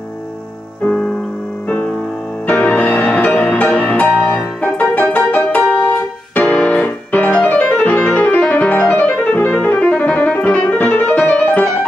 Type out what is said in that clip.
(no speech)